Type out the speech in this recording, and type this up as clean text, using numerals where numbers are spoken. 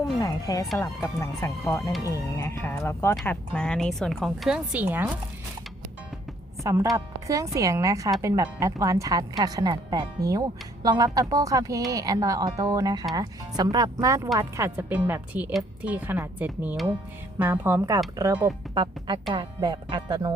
หนังแท้สลับกับหนังสังเคราะห์นั่นเองนะคะ แล้วก็ถัดมาในส่วนของเครื่องเสียง สำหรับเครื่องเสียงนะคะเป็นแบบ Advanced Touch ค่ะ ขนาด 8 นิ้ว รองรับ Apple CarPlay Android Auto นะคะสำหรับมาตรวัดค่ะจะเป็นแบบ TFT ขนาด 7 นิ้ว มาพร้อมกับระบบปรับอากาศแบบอัตโน